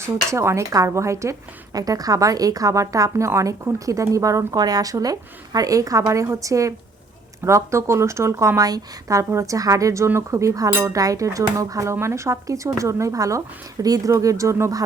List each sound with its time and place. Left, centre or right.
0.0 s speech: right
1.7 s a woman's voice: right
6.2 s speech: right
8.6 s speech: right
10.7 s speech: right
10.9 s speech: right
13.8 s a woman's voice: right
14.1 s speech: right